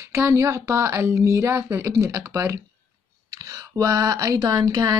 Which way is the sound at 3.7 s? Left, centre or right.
Right.